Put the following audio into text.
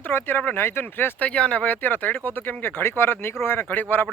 મિત્રો, અત્યારે આપણે નાહી ધોઈને ફ્રેશ થઈ ગયા અને હવે અત્યારે તડકો તો કેમ કે ઘડીક વાર જ નીકળ્યો હોય ને ઘડીક વાર આપણે.